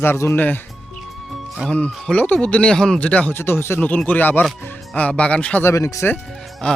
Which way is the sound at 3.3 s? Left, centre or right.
Left.